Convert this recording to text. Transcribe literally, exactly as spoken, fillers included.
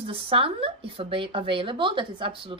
The sun, if available, that is absolutely.